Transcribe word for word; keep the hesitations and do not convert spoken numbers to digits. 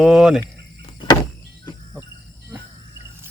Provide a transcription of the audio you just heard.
นี่